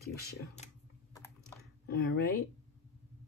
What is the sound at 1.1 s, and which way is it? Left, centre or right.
Typing, centre.